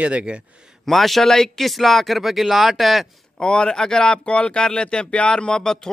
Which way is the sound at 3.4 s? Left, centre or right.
Left.